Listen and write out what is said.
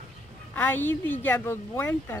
Ahí di ya dos vueltas.